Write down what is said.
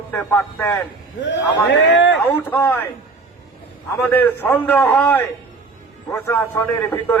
করতে পারতেন। আমাদের ডাউট হয়, আমাদের সন্দেহ হয় প্রশাসনের ভিতরে।